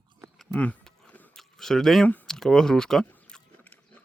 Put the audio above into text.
Всередині така грушка.